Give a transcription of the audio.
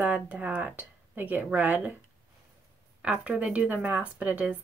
Said that they get red after they do the mask, but it is